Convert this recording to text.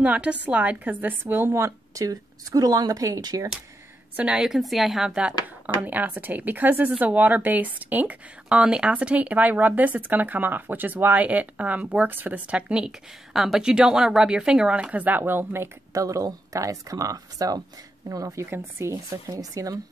Not to slide, because this will want to scoot along the page here. So now you can see I have that on the acetate. Because this is a water-based ink on the acetate, if I rub this, it's going to come off, which is why it works for this technique. But you don't want to rub your finger on it because that will make the little guys come off. So I don't know if you can see. So can you see them?